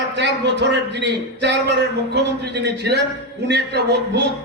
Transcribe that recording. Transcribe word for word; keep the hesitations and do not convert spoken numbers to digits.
চার বছরের যিনি চারবারের মুখ্যমন্ত্রী যিনি ছিলেন, উনি একটা অদ্ভুত।